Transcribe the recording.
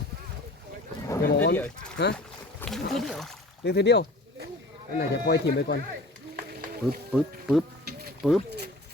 จะบอกว่าฮะ ดึงทีเดียว น่าจะปล่อยถิ่มไปก่อน ปึ๊บปึ๊บปึ๊บปึ๊บ